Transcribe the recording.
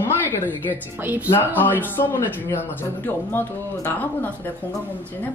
엄마에게도 얘기했지. 입소문. 입소문이 중요한 거잖아. 우리 엄마도 나 하고 나서 내 건강검진.